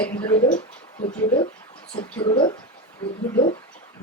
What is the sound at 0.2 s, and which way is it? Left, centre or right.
Speech, centre.